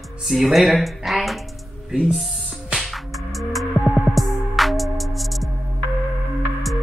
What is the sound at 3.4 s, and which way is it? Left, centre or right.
Music, centre.